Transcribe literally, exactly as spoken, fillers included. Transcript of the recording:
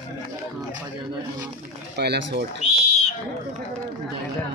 पहला शॉट।